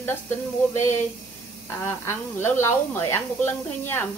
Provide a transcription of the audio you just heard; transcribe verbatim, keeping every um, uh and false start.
Dustin mua về à, ăn lâu lâu mới ăn một lần thôi nha.